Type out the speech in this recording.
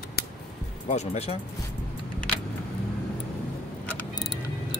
Βάζουμε μέσα.